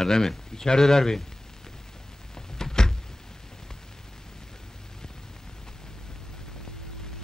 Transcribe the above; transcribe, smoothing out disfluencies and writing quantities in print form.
Mi? İçerideler beyim.